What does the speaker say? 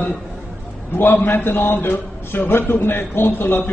Doivent maintenant se retourner contre la